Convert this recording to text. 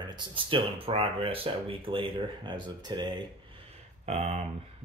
It's still in progress a week later as of today.